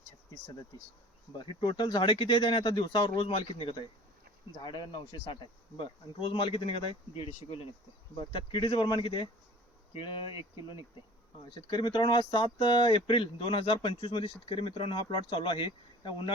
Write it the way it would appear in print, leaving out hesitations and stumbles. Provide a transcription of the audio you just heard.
3637. बरं, ही टोटल झाडे किती आहेत आणि आता दिवसावर रोज माल किती निघत आहे? झाडं 960 आहेत. बरं, आणि रोज माल किती निघत आहे? 150 किलो निघते. बरं, त्यात किडीचं प्रमाण किती आहे? किळ 1 किलो निघते. शेतकरी मित्रांनो, आज 7 एप्रिल 2025 मध्ये शेतकरी मित्रांनो हा प्लॉट चालू आहे. या उन्हाळ्यात.